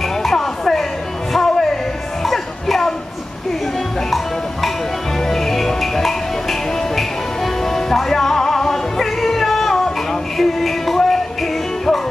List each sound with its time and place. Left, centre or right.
0.2 s music: centre
5.3 s music: centre
7.6 s music: centre